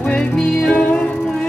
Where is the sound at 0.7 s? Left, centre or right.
Centre.